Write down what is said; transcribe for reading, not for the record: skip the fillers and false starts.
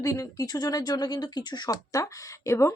কিছু জনের জন্য কিন্তু কিছু সপ্তাহ এবং